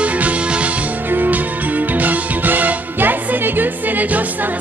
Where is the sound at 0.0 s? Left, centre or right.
Right.